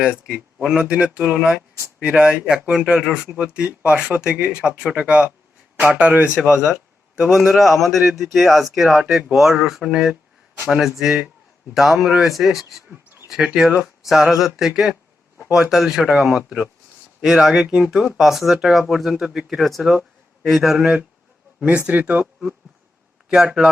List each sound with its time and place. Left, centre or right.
0.0 s a man's voice: centre
23.3 s speech: centre